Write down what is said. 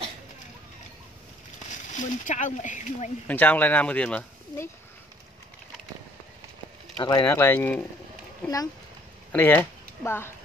មុនចើមមិញ មិនចាំកន្លែងណាមួយទៀតមើល នេះ អាកន្លែងណាកន្លែង ហ្នឹង នេះហ៎? បាទ។